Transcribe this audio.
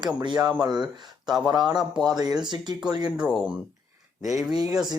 முடியாமல் தவறான பாதையில் சிக்கிக்கொள்கின்றோம். தெய்வீக.